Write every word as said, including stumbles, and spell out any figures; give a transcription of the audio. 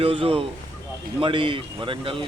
ఈరోజు ఉమ్మడి వరంగల్.